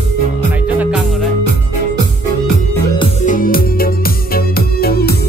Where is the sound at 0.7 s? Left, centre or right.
Centre.